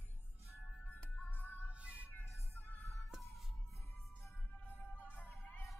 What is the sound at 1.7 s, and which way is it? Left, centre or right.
Music, right.